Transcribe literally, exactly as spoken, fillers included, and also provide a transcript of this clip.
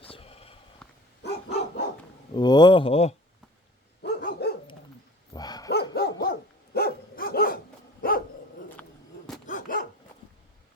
어허. 와.